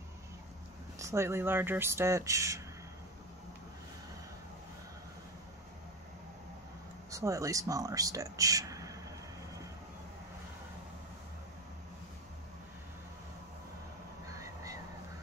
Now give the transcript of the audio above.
Slightly larger stitch, slightly smaller stitch.